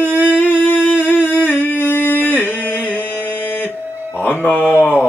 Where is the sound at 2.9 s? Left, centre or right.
Left.